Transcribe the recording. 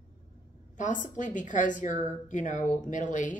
Possibly because you're, you know, middle-aged.